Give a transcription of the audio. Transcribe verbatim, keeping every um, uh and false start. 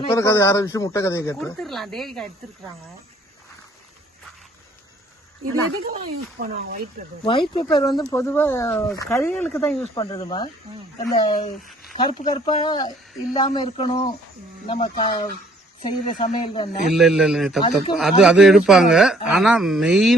எத்தனை கதை ஆரம்பிச்சு முட்டை கதையை கேட்டேன். கொடுத்துடலாம், தேவிகா எடுத்துருக்குறாங்க. இது எதுக்கெல்லாம் யூஸ் பண்ணுவாங்க white pepper? White pepper வந்து பொதுவாக கறிகளுக்கு தான் யூஸ் பண்ணுறதுமா. அந்த கருப்பு கருப்பாக இல்லாமல் இருக்கணும் நம்ம க- செய்யற சமையல் தானே. இல்ல இல்ல இல்ல, தப்பு தப்பு. அது அது எடுப்பாங்க. ஆனா மெயின்.